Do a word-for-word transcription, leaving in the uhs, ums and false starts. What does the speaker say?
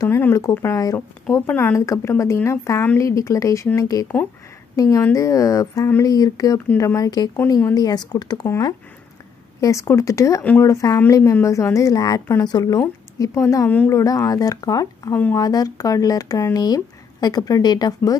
நம்மளுக்கு ஓப்பன் ஆயிரும். ஓப்பன் ஆனதுக்கப்புறம் பார்த்தீங்கன்னா ஃபேமிலி டிக்ளரேஷன்னு கேட்கும். நீங்கள் வந்து ஃபேமிலி இருக்குது அப்படின்ற மாதிரி கேட்கும். நீங்கள் வந்து எஸ் கொடுத்துக்கோங்க. எஸ் கொடுத்துட்டு உங்களோட ஃபேமிலி மெம்பர்ஸ் வந்து இதில் ஆட் பண்ண சொல்லும். இப்போ வந்து அவங்களோட ஆதார் கார்டு, அவங்க ஆதார் கார்டில் இருக்கிற நேம், அதுக்கப்புறம் date of birth.